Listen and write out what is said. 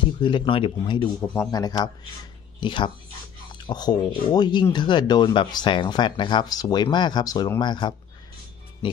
ที่พื้นเล็กน้อยเดี๋ยวผมให้ดูพร้อมๆกันนะครับ นี่ครับ โอ้โห ยิ่งถ้าเกิดโดนแบบแสงแฟลชนะครับ สวยมากครับ สวยมากๆครับ